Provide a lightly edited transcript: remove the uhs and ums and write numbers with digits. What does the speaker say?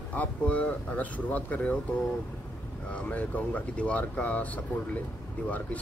आप अगर शुरुआत कर रहे हो तो मैं कहूँगा कि दीवार का सपोर्ट ले, दीवार की।